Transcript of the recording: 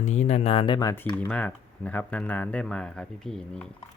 นี้นานๆได้มาทีมากนะครับ นานๆได้มาครับพี่ๆนี่